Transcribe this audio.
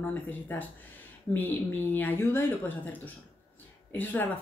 No necesitas mi ayuda y lo puedes hacer tú solo. Esa es la razón.